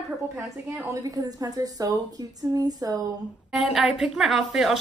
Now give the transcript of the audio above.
Purple pants again, only because these pants are so cute to me. So, and I picked my outfit. I'll